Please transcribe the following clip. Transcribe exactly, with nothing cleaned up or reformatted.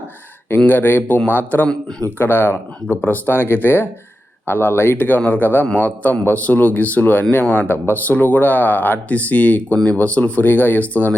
ఇంకా రేపు మాత్రం ఇక్కడ ఇప్పుడు ప్రస్తుతానికైతే అలా లైట్గా ఉన్నారు కదా, మొత్తం బస్సులు గిస్సులు అన్నీ అన్నమాట. బస్సులు కూడా ఆర్టీసీ కొన్ని బస్సులు ఫ్రీగా ఇస్తుందని.